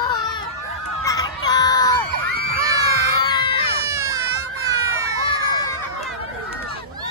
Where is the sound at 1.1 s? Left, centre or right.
Centre.